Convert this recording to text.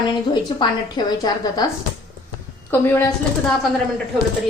पाण्याने धुवायचे, पाण्यात ठेवायचे अर्धा तास. कमी वेळ असलं तर 10-15 मिनटं ठेवलं तरी.